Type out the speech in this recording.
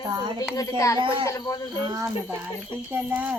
താലപ്പൊലിക്കെല്ലാം പോകുന്നത്. ആന്ന്, താലപ്പൊലിക്കല്ല.